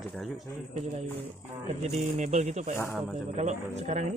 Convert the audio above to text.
Kayu saya. Kerja kayu. Kerja di mebel gitu Pak ya? Kalau Macam di mebel. Sekarang ini?